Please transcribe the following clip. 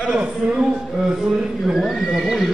Alors, sur le ring numéro 1, nous avons le